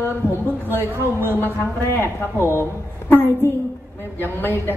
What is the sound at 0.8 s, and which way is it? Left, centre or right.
Speech, right.